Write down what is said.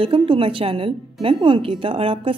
Welcome to my channel. मैं हूं अंकिता और आपका